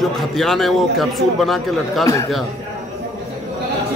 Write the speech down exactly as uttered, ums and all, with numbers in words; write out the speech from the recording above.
जो खतियान है वो कैप्सूल बना के लटका ले क्या?